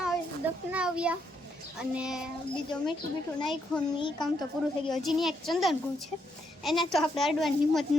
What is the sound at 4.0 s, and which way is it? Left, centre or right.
Speech, centre.